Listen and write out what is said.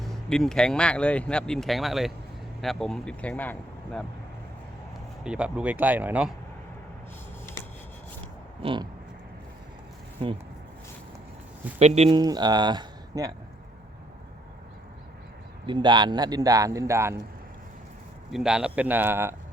ดินแข็งมากเลยนะครับ ดินแข็งมากเลยนะครับผมดินแข็งมากนะครับ พี่จะพาดูใกล้ๆหน่อยเนาะ เป็นดิน เนี่ย ดินดานนะดินดานดินดาน ดินดานแล้วเป็น